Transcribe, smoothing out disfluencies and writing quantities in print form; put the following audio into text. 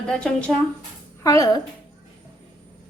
अर्धा चमचा हळद.